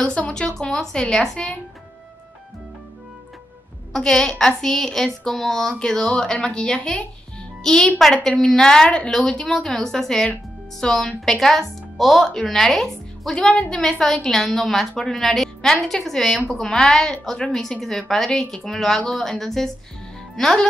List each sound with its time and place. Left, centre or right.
0.2 s a sound: centre
0.6 s speech: centre
3.9 s a woman's voice: centre
13.4 s a woman's voice: centre